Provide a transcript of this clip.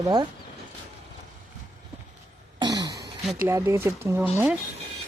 కదా, మీకు క్లారిటీగా చెప్తుంది చూడండి.